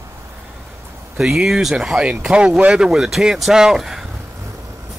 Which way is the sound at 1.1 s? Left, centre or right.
Centre.